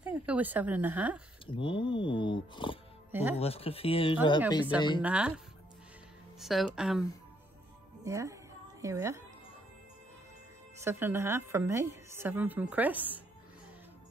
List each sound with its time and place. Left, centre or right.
0.0 s speech: centre
1.4 s speech: centre
3.1 s speech: centre
3.3 s speech: centre
5.0 s speech: centre
6.4 s a woman's voice: centre
10.8 s a woman's voice: centre